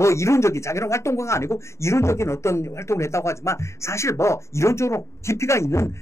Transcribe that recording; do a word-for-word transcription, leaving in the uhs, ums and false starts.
뭐 이론적인, 자기는 활동가가 아니고 이론적인 어떤 활동을 했다고 하지만 사실 뭐 이론적으로 깊이가 있는.